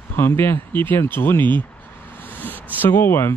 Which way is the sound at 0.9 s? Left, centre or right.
Left.